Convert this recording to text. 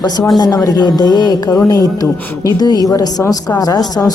ಬಸವಣ್ಣನವರಿಗೆ ದಯೆ, ಕರುಣೆ ಇತ್ತು. ಇದು ಇವರ ಸಂಸ್ಕಾರ.